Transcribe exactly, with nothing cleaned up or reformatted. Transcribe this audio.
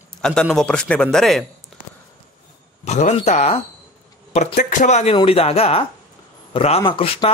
ಅಂತನ್ನುವ ಪ್ರಶ್ನೆ ಬಂದರೆ, ಭಗವಂತ ಪ್ರತ್ಯಕ್ಷವಾಗಿ ನೋಡಿದಾಗ ರಾಮಕೃಷ್ಣ.